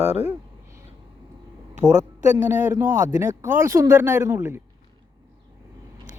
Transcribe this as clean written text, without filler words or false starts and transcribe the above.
പുറത്തെങ്ങനെയായിരുന്നോ അതിനേക്കാൾ സുന്ദരനായിരുന്നു ഉള്ളിൽ.